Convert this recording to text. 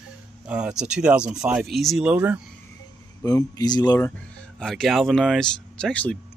It's a 2005 Ezyloader. Boom, Ezyloader. Galvanized. It's actually